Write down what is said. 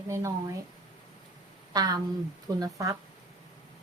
ๆน้อยๆตามทุนทรัพย์